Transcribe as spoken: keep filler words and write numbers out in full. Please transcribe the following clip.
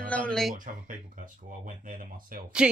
I don't need to Lonely. watch other people go to school. I went there myself.